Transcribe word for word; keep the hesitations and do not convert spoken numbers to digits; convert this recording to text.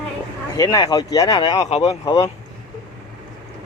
เห็นนายเขาเกียร์น่ะไหนเอาเขาเบิ้งเขาเบิ้ง